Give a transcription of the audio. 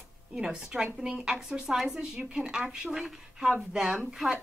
you know, strengthening exercises, you can actually have them cut.